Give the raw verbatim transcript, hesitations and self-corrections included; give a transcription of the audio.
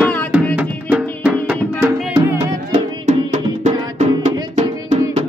चाचे जीवनी मामे जीवनी चाचे जीवनी।